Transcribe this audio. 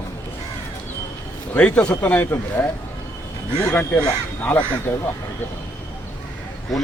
ರೈತ ಸತ್ತನಾಯ್ತಂದ್ರೆ 3 ಗಂಟೆ ಅಲ್ಲ, 4 ಗಂಟೆ ಆದರೂ ಆ ಸ್ಥಳಕ್ಕೆ ಬರಲ್ಲ.